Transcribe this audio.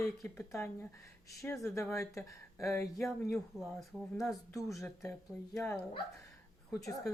Які питання ще задавайте. Я в Нью-Глазго, в нас дуже тепло. Я хочу сказати.